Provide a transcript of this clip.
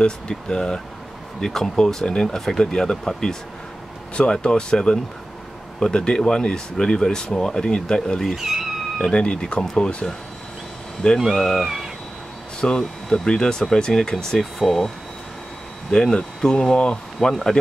Decompose and then affected the other puppies. So I thought 7, but the dead one is really very small. I think it died early and then it decomposed. Then so the breeder surprisingly can save 4. Then the 2 more, one I think.